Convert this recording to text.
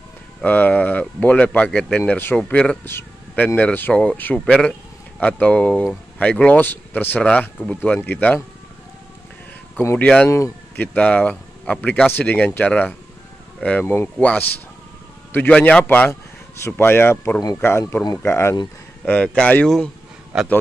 Boleh pakai thinner super atau high gloss, terserah kebutuhan kita. Kemudian kita aplikasi dengan cara mengkuas. Tujuannya apa? Supaya permukaan-permukaan kayu atau